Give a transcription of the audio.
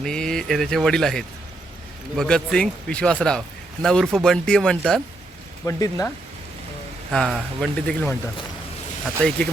आणि हे त्याचे वडील आहेत भगतसिंग विश्वासराव, यांना उर्फ बंटी म्हणतात. बंटीत ना? हां, बंटी देखील म्हणतात. आता एक एक.